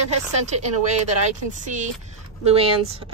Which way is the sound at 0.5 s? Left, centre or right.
Right.